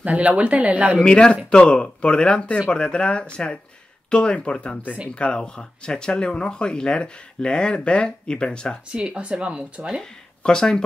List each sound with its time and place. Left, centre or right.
0.0 s speech: right
1.0 s speech: left
8.9 s speech: right
10.4 s speech: centre